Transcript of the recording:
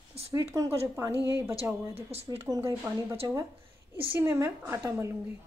तो sweet corn का जो पानी है ये बचा हुआ है, देखो स्वीट कॉर्न का ये पानी बचा हुआ है, इसी में मैं आटा मलूँगी।